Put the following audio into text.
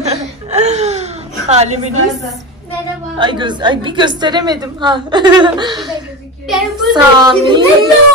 Haliminiz. Merhaba. Ay bir gösteremedim ha. Ben Sami.